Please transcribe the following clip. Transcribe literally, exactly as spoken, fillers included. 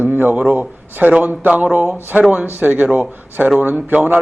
능력으로 새로운 땅으로, 새로운 세계로, 새로운 변화를.